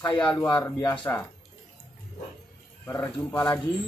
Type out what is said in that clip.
Saya luar biasa. Berjumpa lagi.